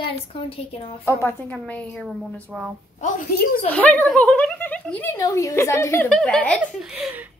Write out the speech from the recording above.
Got his cone taken off. Oh, I think I may hear Ramon as well. Oh, he was under Hi, Ramon! You didn't know he was under the bed.